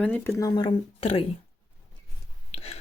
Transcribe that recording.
Вони під номером 3.